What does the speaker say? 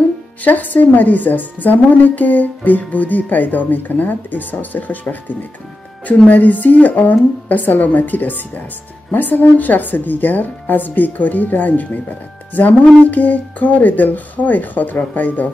شخص مریض است، زمانی که بهبودی پیدا می کند احساس خوشبختی می کند، چون مریضی آن به سلامتی رسیده است. مثلا شخص دیگر از بیکاری رنج می برد. زمانی که کار دلخواه خود را پیدا.